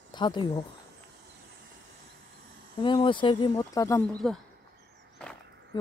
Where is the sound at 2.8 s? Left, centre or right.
Centre.